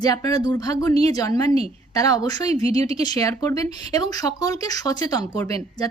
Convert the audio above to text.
যে আপনারা দুর্ভাগ্য নিয়ে জন্মাননি, তারা অবশ্যই ভিডিওটিকে শেয়ার করবেন এবং সকলকে সচেতন করবেন।